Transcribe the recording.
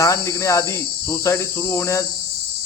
धान निघण्याआधी सोसायटी सुरू होण्यास.